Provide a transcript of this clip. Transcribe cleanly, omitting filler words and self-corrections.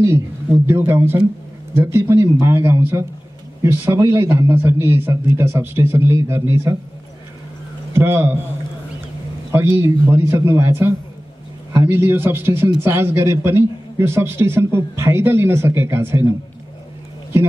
उद्योग आउँछन्, जति पनि माग आउँछ, यो सबैलाई धान्न सक्ने यही सब दुईटा सबस्टेसनले गर्नेछ। र अघि भनिसक्नु भएको छ, हामीले यो सबस्टेसन चार्ज गरे पनि यो सबस्टेसनको फाइदा लिन सकेका छैनौँ। किन?